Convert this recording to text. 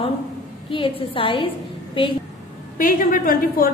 की exercise page number 24।